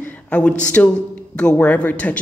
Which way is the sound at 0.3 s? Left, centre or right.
Centre.